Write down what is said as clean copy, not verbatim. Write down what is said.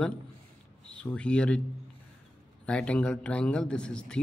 So here it right angle triangle, this is theta.